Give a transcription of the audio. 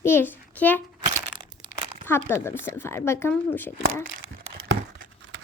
1, 2, patladı bu sefer. Bakın bu şekilde.